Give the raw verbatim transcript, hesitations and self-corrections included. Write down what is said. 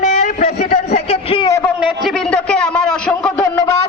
President, secretary এবং নেতৃবৃন্দকে আমার অসংখ্য ধন্যবাদ।